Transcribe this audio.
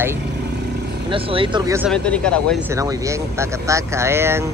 Ahí. Una sodita orgullosamente nicaragüense, ¿no? Muy bien, taca, taca, vean.